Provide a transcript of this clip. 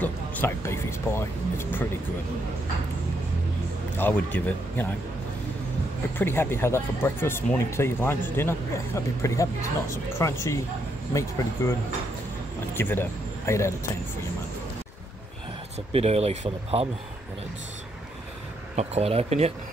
Look, it's no Beefy's pie. It's pretty good. I would give it, you know, be pretty happy to have that for breakfast, morning tea, lunch, dinner. Yeah, I'd be pretty happy. It's nice and crunchy. Meat's pretty good. I'd give it a 8 out of 10 for your money. It's a bit early for the pub, but it's not quite open yet.